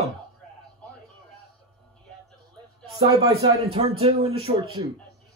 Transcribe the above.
Side by side in turn 2 in the short chute.